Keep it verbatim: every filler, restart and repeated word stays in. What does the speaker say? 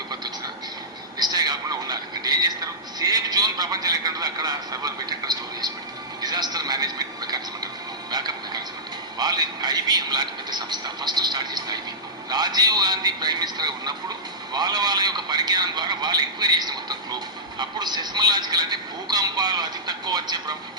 విపత్తు వచ్చినా డిస్ట్రాయ్ కాకుండా ఉండాలి అంటే ఏం చేస్తారు? సేఫ్ జోన్ ప్రపంచం ఎక్కడ ఉంటుందో అక్కడ సర్వర్ పెట్టి అక్కడ స్టోర్ చేసి పెడతారు. Disaster management mechanism అంటారు, బ్యాకప్ మెకానిజం అంటారు. వాళ్ళు ఐబిఎం లాంటి పెద్ద సంస్థ ఫస్ట్ స్టార్ట్ చేసిన IBM. Rajiv Gandhi prime minister గా ఉన్నప్పుడు వాళ్ళ వాళ్ళ యొక్క పరిజ్ఞానం ద్వారా వాళ్ళు ఎంక్వైరీ చేసిన మొత్తం గ్లోబ్. అప్పుడు సెస్మలాజికల్ అంటే భూకంపాలు అతి తక్కువ వచ్చే.